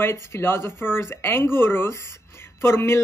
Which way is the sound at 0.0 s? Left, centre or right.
Left.